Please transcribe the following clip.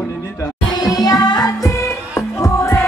Ini dan.